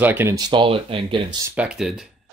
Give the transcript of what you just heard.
I can install it and get inspected.